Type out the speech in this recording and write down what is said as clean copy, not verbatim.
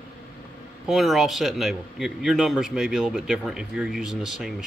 Pointer offset enable. Your numbers may be a little bit different if you're using the same machine.